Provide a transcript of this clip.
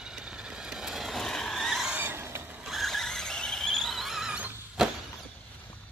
(no speech)